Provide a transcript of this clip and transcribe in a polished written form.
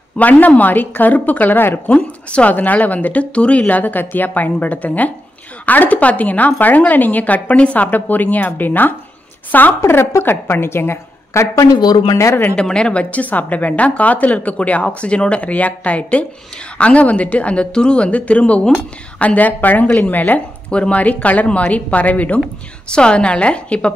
வண்ணம் மாறி கருப்பு கலராக இருக்கும். ஸோ அதனால் வந்துட்டு துரு இல்லாத கத்தியாக பயன்படுத்துங்க. அடுத்து பார்த்தீங்கன்னா பழங்களை நீங்கள் கட் பண்ணி சாப்பிட போகிறீங்க அப்படின்னா சாப்பிட்றப்ப கட் பண்ணிக்கங்க. கட் பண்ணி 1 மணி நேரம் 2 மணி நேரம் வச்சு சாப்பிட வேண்டாம். காற்றுல இருக்கக்கூடிய ஆக்சிஜனோட ரியாக்ட் ஆகிட்டு அங்கே வந்துட்டு அந்த துரு வந்து திரும்பவும் அந்த பழங்களின் மேலே ஒரு மாதிரி கலர் மாதிரி பரவிடும். ஸோ அதனால் இப்போ